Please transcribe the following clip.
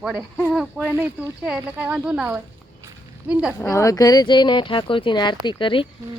પડે કોઈ નહીં, તું છે એટલે કાંઈ વાંધો ના હોય, બિંદાસ. હવે ઘરે જઈને ઠાકોરજીની આરતી કરી.